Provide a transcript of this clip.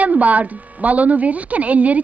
Bağırdım. Balonu verirken elleri